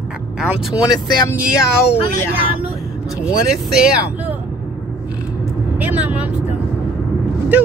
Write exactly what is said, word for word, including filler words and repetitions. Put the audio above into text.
I'm twenty-seven years old, y'all. Look. twenty-seven. Look. That my mom's thumb. Do.